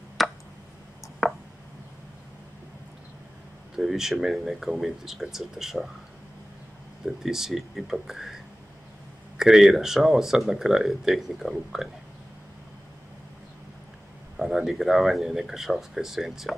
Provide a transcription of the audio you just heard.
To je više meni neka umjetnička crta šaha. Da ti si ipak kreiraš, a ovo sad na kraju je tehnika lupkanje. A nadigravanje je neka šahska esencija.